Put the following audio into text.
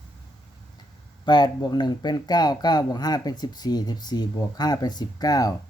8 บวก 1 เป็น 9 9 บวก 5 เป็น 14 14 บวก 5 เป็น 19